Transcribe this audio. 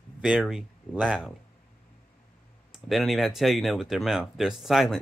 very loud. They don't even have to tell you that with their mouth. They're silent.